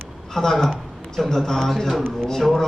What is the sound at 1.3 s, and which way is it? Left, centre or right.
A man's voice, centre.